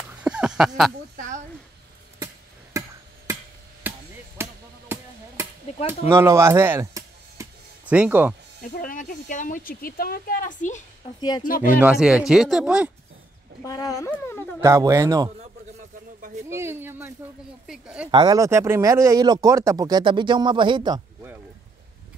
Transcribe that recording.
Embutado. ¿De cuánto? No lo va a hacer. 5. El problema es que si queda muy chiquito, va a quedar así. Así es el chiste. Y no hacía el chiste, pues. Parada. No, no, no. Está bueno. No, porque me va a quedar muy bajito. Miren, mi amor, solo como pica. Hágalo usted primero y ahí lo corta, porque esta bicha es más bajito. Huevo.